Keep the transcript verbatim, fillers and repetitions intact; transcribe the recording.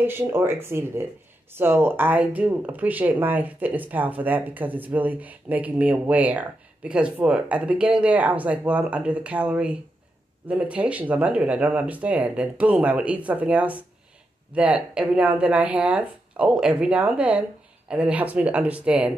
Or exceeded it. So I do appreciate MyFitnessPal for that, because it's really making me aware. Because for at the beginning there, I was like, well, I'm under the calorie limitations. I'm under it. I don't understand. Then boom, I would eat something else that every now and then I have. Oh, every now and then. And then it helps me to understand.